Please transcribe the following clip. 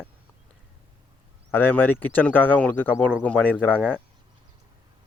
அதே மாதிரி கிச்சனுக்காக உங்களுக்கு கபோர்டு ஒர்க்கும் பண்ணியிருக்கிறாங்க.